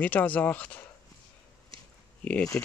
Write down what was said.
Meter sagt.